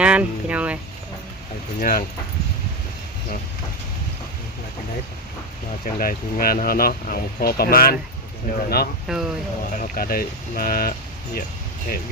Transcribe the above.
งานพี่น้องเอ้ย ไปเป็นย่าง ว่าจังได มาจังใดทีมงานเฮาเนาะเอาพอประมาณ เนาะ เอ้ย เพราะว่าเฮาก็ได้มาเยียบเท